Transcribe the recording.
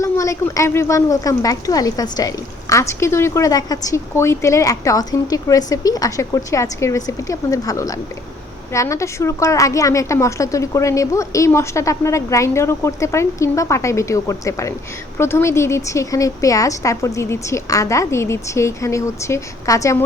আসসালামু আলাইকুম everyone, welcome back to Alifa's diary. আজকে তৈরি করে দেখাচ্ছি কই তেলের একটা অথেন্টিক রেসিপি। আশা করছি আজকের রেসিপিটি আপনাদের ভালো লাগবে। রান্নাটা শুরু করার আগে আমি একটা মশলা তৈরি করে নেব। এই মশলাটা আপনারা গ্রাইন্ডারও করতে পারেন কিংবা পাটায় বেটেও করতে পারেন। প্রথমে দিয়ে দিচ্ছি এখানে পেঁয়াজ, তারপর দিয়ে দিচ্ছি আদা, দিয়ে দিচ্ছি এইখানে হচ্ছে কাঁচামরিচ।